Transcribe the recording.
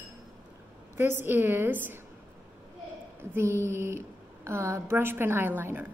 This is the brush pen eyeliner.